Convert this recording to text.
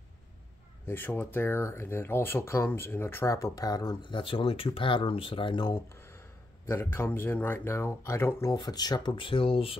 They show it there, and it also comes in a trapper pattern. That's the only two patterns that I know that it comes in right now. I don't know if it's Shepherd's Hills.